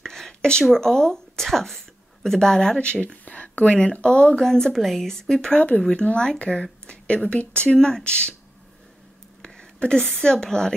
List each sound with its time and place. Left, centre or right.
0.0 s a sound: centre
0.7 s speech: centre
2.8 s a woman's voice: left
5.5 s speech: left
5.8 s speech: centre
9.4 s a sound: centre
10.2 s speech: centre